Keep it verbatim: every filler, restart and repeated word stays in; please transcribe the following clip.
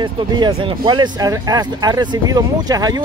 Estos días en los cuales ha, ha, ha recibido muchas ayudas.